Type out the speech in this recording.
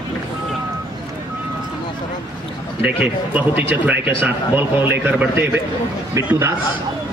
देखिए बहुत ही चतुराई के साथ बॉल को लेकर बढ़ते हुए बिट्टू दास।